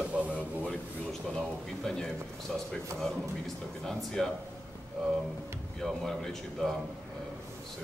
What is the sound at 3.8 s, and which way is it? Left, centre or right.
Speech, centre.